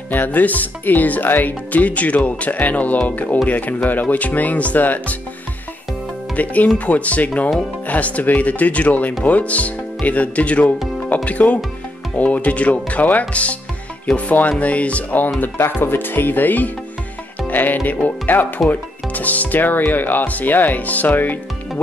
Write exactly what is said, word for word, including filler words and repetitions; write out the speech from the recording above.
Now this is a digital to analog audio converter, which means that the input signal has to be the digital inputs, either digital optical or digital coax. You'll find these on the back of a T V, and it will output to stereo R C A. So